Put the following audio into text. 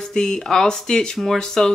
The all stitch more so